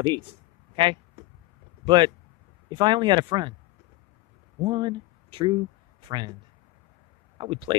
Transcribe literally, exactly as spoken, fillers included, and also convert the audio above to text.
These, okay? But if I only had a friend, one true friend, I would play.